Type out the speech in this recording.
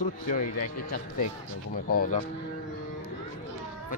Costruzione direi che ci azzecca come cosa.